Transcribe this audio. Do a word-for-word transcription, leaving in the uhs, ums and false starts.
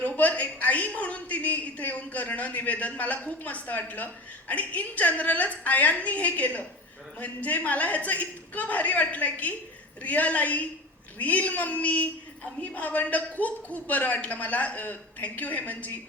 बरोबर एक आई म्हणून तिने इथे येऊन करणं निवेदन मला खूप मस्त वाटलं. आणि इन जनरलच आयांनी हे केलं म्हणजे मला ह्याचं इतकं भारी वाटलं की रिअल आई, रील मम्मी, आम्ही भावंड, खूप खूप बरं वाटलं मला. Thank you Hemantji.